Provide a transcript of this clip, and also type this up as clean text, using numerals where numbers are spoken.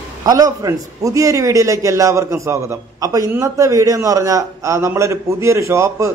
Hello friends, പുതിയൊരു വീഡിയോയിലേക്ക് എല്ലാവർക്കും സ്വാഗതം. അപ്പോൾ ഇന്നത്തെ വീഡിയോ എന്ന് പറഞ്ഞാൽ നമ്മളൊരു പുതിയൊരു ഷോപ്പ്